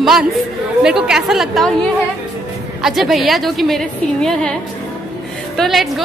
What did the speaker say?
Months मेरे को कैसा लगता है। और ये है अजय भैया जो कि मेरे सीनियर हैं। तो let's go.